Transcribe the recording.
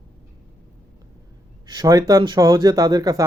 শয়তান সহজে তাদের কাছে।